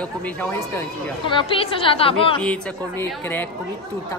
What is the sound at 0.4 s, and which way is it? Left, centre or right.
A woman's voice, centre.